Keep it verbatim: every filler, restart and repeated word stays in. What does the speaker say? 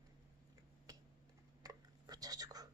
이렇게 붙여주고.